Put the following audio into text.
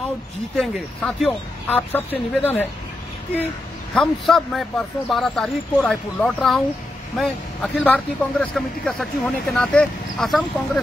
जीतेंगे। साथियों, आप सबसे निवेदन है कि हम सब, मैं परसों 12 तारीख को रायपुर लौट रहा हूं। मैं अखिल भारतीय कांग्रेस कमेटी का सचिव होने के नाते असम कांग्रेस।